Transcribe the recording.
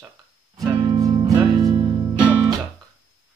تشاك، تحت تحت، تشاك تشاك.